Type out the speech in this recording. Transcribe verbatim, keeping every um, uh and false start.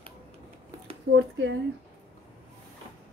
Fourth क्या है?